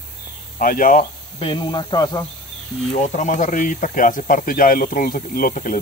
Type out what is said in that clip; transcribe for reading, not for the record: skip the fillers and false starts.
Allá ven una casa y otra más arribita que hace parte ya del otro lote que les